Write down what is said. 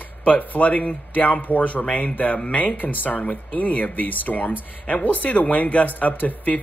But flooding downpours remain the main concern with any of these storms, and we'll see the wind gust up to